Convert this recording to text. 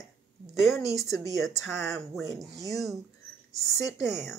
There needs to be a time when you sit down.